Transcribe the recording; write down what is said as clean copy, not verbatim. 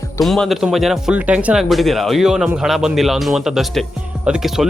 ತುಂಬ ಅಂದರೆ ತುಂಬ ಜನ ಫುಲ್ ಟೆನ್ಷನ್ ಆಗಿಬಿಟ್ಟಿದ್ದೀರಾ, ಅಯ್ಯೋ ನಮ್ಗೆ ಹಣ ಬಂದಿಲ್ಲ ಅನ್ನುವಂಥದ್ದಷ್ಟೇ. ಅದಕ್ಕೆ.